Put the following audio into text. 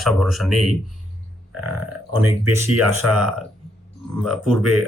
আশা ভরসা নেই। অনেক বেশি আশা পূর্বে।